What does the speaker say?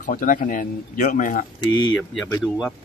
เขาจะได้คะแนนเยอะไหมฮะ ที่อย่าไปดูว่า